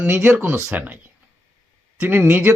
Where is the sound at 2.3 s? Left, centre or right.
Right.